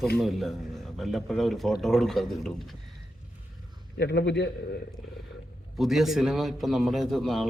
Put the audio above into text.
ഒന്നുമില്ല, വല്ലപ്പോഴും ഒരു ഫോട്ടോ കൊടുക്കും, അത് ഇടും. ചേട്ടന്റെ പുതിയ പുതിയ സിനിമ ഇപ്പം നമ്മുടെ ഇത് നാളെ.